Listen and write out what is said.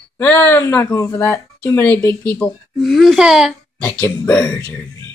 I'm not going for that. Too many big people. That can murder me.